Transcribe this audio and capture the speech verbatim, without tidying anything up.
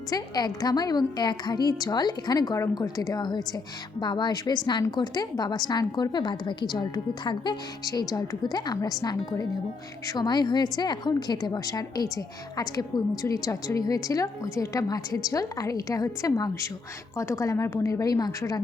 এক ধামা এবং এক হাঁড়ি জল এখানে গরম করতে দেওয়া হয়েছে। বাবা আসবে স্নান করতে, বাবা স্নান করবে, বাদবাকি জলটুকু থাকবে, সেই জলটুকুতে আমরা স্নান করে নেব। সময় হয়েছে এখন খেতে বসার। এই যে আজকে পুঁইমুচুরি চচ্চড়ি হয়েছিল, ওই যে এটা মাছের ঝোল, আর এটা হচ্ছে মাংস। গতকাল আমার বোনের বাড়ি মাংস রান্না।